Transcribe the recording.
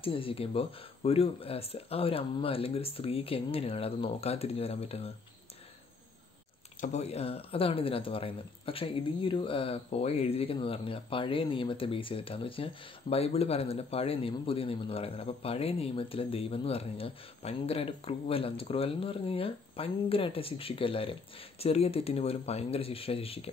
നശിക്കുമ്പോൾ ആ ഒരു അമ്മ അല്ലെങ്കിൽ ഒരു സ്ത്രീക്ക് എങ്ങനെയാണ് അത് നോക്കാതെ തിരിഞ്ഞു വരാൻ പറ്റുന്നത്? അപ്പോൾ അതാണ് ഇതിനകത്ത് പറയുന്നത്. പക്ഷേ ഇത് ഈ ഒരു പോയ എഴുതിയിരിക്കുന്നത് പറഞ്ഞാൽ പഴയ നിയമത്തെ ബേസ് ചെയ്തിട്ടാണെന്ന് വെച്ച് കഴിഞ്ഞാൽ ബൈബിള് പറയുന്നുണ്ട് പഴയ നിയമം പുതിയ നിയമം എന്ന് പറയുന്നുണ്ട്. അപ്പോൾ പഴയ നിയമത്തിലെ ദൈവം എന്ന് പറഞ്ഞു കഴിഞ്ഞാൽ ഭയങ്കരമായിട്ട് ക്രൂവലാണ്. ക്രൂവൽ എന്ന് പറഞ്ഞു കഴിഞ്ഞാൽ ഭയങ്കരമായിട്ട് ശിക്ഷിക്കും എല്ലാവരെയും. ചെറിയ തെറ്റിന് പോലും ഭയങ്കര ശിക്ഷ ശിക്ഷിക്കും.